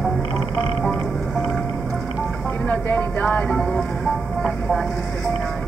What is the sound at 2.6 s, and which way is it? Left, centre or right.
Speech, left.